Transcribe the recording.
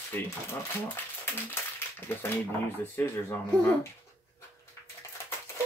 See. Oh, well, I guess I need to use the scissors on them, huh?